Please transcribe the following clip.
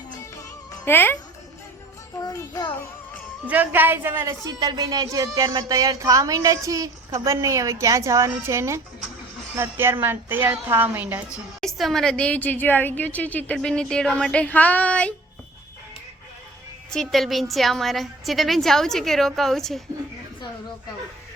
હે, જો ગાઈઝ, અમારા શીતલબેન આજે અત્યારમાં તૈયાર થવા માંડ્યા છે. ખબર નહીં હવે ક્યાં જવાનું છે એને. અત્યારમાં તૈયાર થવા માંડ્યા છે. તો અમારા દેવ જીજુ આવી ગયું છે શીતલબેનને તેડવા માટે. હાય, શીતલબેન છે અમારા. શીતલબેન, જવું છે કે રોકાવું છે?